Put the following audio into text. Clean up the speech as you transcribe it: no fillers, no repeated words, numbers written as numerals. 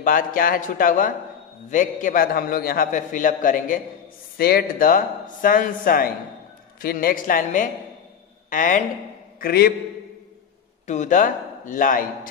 बाद क्या है छूटा हुआ, वेक के बाद हम लोग यहाँ पे फिलअप करेंगे set the sunshine, फिर नेक्स्ट लाइन में and creep to the light.